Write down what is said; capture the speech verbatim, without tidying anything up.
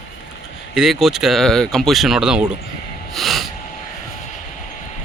இதே கோச் க கம்போசிஷனோட தான் ஓடும்.